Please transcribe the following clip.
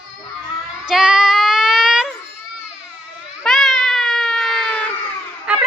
4, 5. આપણે.